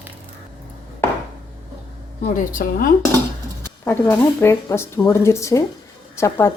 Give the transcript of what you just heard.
மூடி வச்சிடலாம். பாட்டி பாருங்க, பிரேக்ஃபாஸ்ட் முடிஞ்சிருச்சு. சப்பாத்தி.